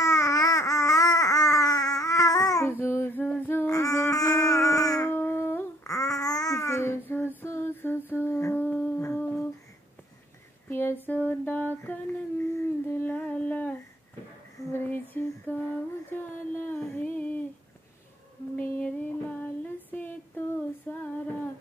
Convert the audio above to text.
Zoo zoo zoo zoo zoo zoo zoo zoo zoo. Yashoda का नंद लाला, ब्रज का उजाला है, मेरे लाल से तो सारा।